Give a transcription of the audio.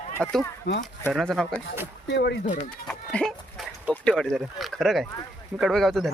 तू धरणाचं नाव काय? तेवाडी धरण. ओकटेवाडी धरण. खरं काय? मी कडवे गावचं धरण.